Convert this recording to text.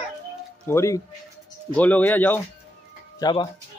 और ही गोल हो गया, जाओ शाबाश।